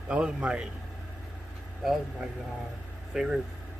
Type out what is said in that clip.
That was my favorite.